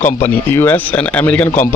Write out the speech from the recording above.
Company, US and American company.